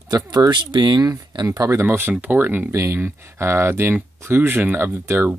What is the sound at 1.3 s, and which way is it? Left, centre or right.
Speech, right.